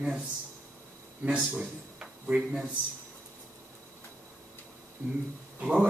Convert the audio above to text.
Myths, mess with it. Break myths. Blow